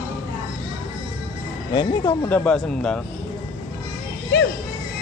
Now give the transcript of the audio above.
Ya ini kamu udah bawa sendal.